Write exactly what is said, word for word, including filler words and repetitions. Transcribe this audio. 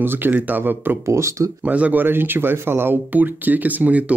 O que ele estava proposto, mas agora a gente vai falar o porquê que esse monitor.